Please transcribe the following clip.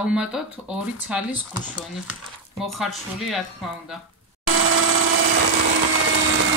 დავუმატოთ ორი ცალის გუშონი, მოხარშული, რა თქმა უნდა.